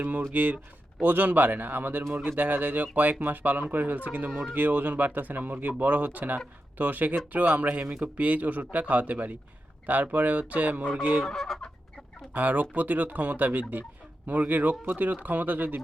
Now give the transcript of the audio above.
মুরগির ওজন বাড়ে না। আমাদের মুরগির দেখা যায় যে কয়েক মাস পালন করে ফেলছে কিন্তু মুরগির ওজন বাড়তেছে না, মুরগি বড় হচ্ছে না। তো সেক্ষেত্রেও আমরা হেমিকো পিএইচ ওষুধটা খাওয়াতে পারি। তারপরে হচ্ছে মুরগির রোগ প্রতিরোধ ক্ষমতা বৃদ্ধি। মুরগির রোগ প্রতিরোধ ক্ষমতা যদি